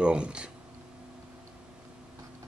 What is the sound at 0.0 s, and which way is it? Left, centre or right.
Speech, right.